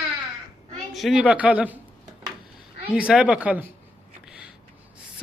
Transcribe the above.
Şimdi bakalım. Nisa'ya bakalım.